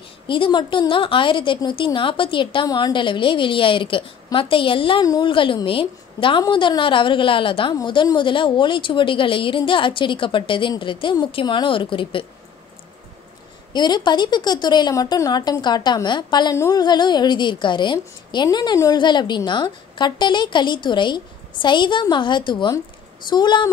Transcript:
இது மட்டும்தான் 1848ஆம் ஆண்டளவிலே வெளியாயிருக்கு. மற்ற எல்லா நூல்களுமே தாமோதரனார் அவர்களால் தான் முதன் முதல்ல ஓலைச்சுவடிகளை இருந்து அச்சடிக்கப்பட்டதுன்றது முக்கியமான ஒரு குறிப்பு. இவர் பதிப்புக்கு துறையில் மட்டும் நாட்டம் காட்டாமல் பல நூல்களும் எழுதியிருக்காரு. என்னென்ன நூல்கள் அப்படின்னா கட்டளை கலித்துறை, சைவ மகத்துவம், சூளாமணி.